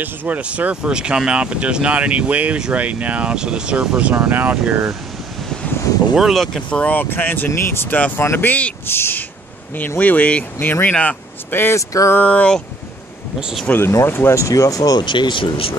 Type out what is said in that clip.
This is where the surfers come out, but there's not any waves right now, so the surfers aren't out here. But we're looking for all kinds of neat stuff on the beach. Me and WeeWee, me and Rena, Space Girl. This is for the Northwest UFO Chasers.